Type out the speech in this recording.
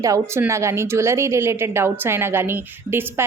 Doubts ఉన్నా కానీ, jewellery related doubts అయినా కానీ, డిస్పాచ్.